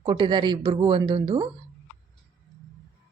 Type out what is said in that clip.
ಕೊಟ್ಟಿದ್ದಾರೆ ಇಬ್ರಿಗೂ ಒಂದೊಂದು.